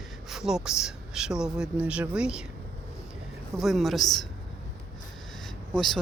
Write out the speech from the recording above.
Флокс шиловидний живий. Вимерз. Ось.